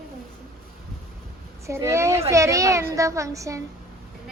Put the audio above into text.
ചെറിയ ചെറിയ എന്തോ ഫംഗ്ഷൻ.